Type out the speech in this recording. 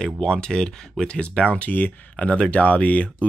Wanted with his bounty, another Dabi,